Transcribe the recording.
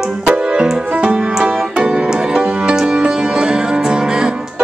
Well, the two men.